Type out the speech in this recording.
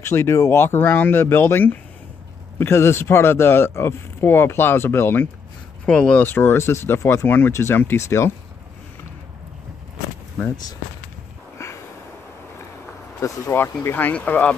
Actually do a walk around the building because this is part of the four plaza building, four little stores. This is the fourth one, which is empty still. This is walking behind.